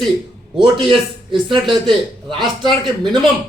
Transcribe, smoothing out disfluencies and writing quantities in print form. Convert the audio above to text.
OTS ఇస్తున్నట్లయితే రాష్ట్రానికి minimum.